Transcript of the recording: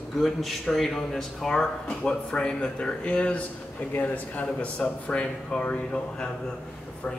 Good and straight on this car, what frame that there is. Again, it's kind of a subframe car. You don't have the frame.